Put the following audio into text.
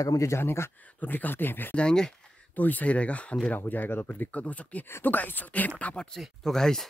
मुझे जाने का, तो निकलते हैं, फिर जाएंगे तो ही सही रहेगा, अंधेरा हो जाएगा तो फिर दिक्कत हो सकती है। तो गाइस चलते हैं फटाफट से। तो गाइस।